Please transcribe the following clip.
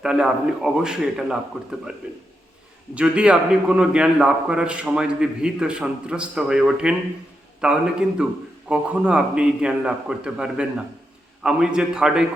তাহলে আপনি অবশ্যই এটা লাভ করতে পারবেন। যদি আপনি কোনো জ্ঞান লাভ করার সময় যদি ভীত সন্ত্রস্ত হয়ে ওঠেন, তাহলে কিন্তু কখনো আপনি এই জ্ঞান লাভ করতে পারবেন না। আমি যে থার্ড আই।